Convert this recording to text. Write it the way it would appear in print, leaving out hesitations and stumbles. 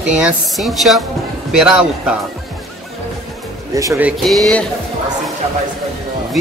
Quem é Cíntia Peralta? Deixa eu ver aqui.